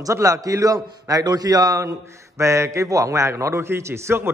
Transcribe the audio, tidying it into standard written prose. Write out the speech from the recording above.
Rất là kỹ lưỡng. Này, đôi khi về cái vỏ ngoài của nó đôi khi chỉ xước một.